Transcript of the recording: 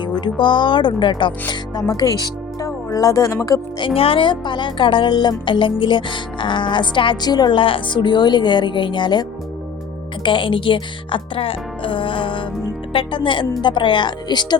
ഒരുപാടുണ്ട് കേട്ടോ. നമുക്ക് ഇഷ്ടമുള്ളത് നമുക്ക് ഞാൻ പല കടകളിലും അല്ലെങ്കിൽ സ്റ്റാച്യൂവിലുള്ള സ്റ്റുഡിയോയിൽ കയറി കഴിഞ്ഞാൽ ഒക്കെ എനിക്ക് അത്ര പെട്ടെന്ന് എന്താ പറയുക ഇഷ്ടം.